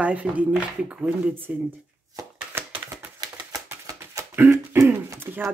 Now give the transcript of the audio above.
Zweifel, die nicht begründet sind. Ich habe